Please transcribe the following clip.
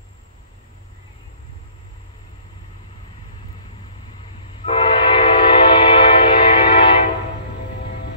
(no speech)